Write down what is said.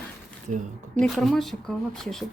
Так, Не кармашек, а вообще, щоб.